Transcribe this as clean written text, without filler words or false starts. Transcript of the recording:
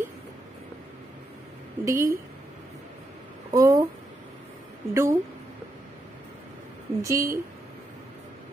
D O do. G.